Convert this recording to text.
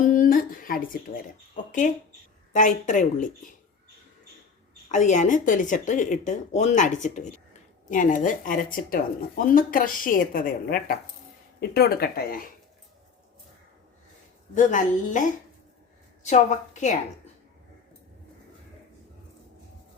ഒന്ന് അടിച്ചിട്ട് വരാം. ഓക്കെ, ഇതാ ഇത്ര ഉള്ളി. അത് ഞാൻ തൊലിച്ചിട്ട് ഇട്ട് ഒന്ന് അടിച്ചിട്ട് വരും. ഞാനത് അരച്ചിട്ട് വന്ന് ഒന്ന് ക്രഷ് ചെയ്യത്തതേ ഉള്ളൂ കേട്ടോ. ഇട്ട് കൊടുക്കട്ടെ ഞാൻ. ഇത് നല്ല ചുവക്കയാണ്.